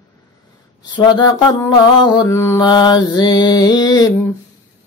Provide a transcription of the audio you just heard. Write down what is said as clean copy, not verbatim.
صدق الله العظيم.